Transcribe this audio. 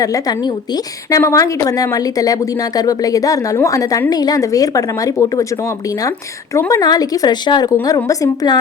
தண்ணி ஊற்றி நம்ம வாங்கிட்டு வந்த மல்லித்தழை, புதினா, கருவேப்பிலை எதாக இருந்தாலும் அந்த தண்ணியில் அந்த வேர் படுற மாதிரி போட்டு வச்சுட்டோம் அப்படின்னா ரொம்ப நாளைக்கு ஃப்ரெஷ்ஷாக இருக்குங்க. ரொம்ப சிம்பிளான.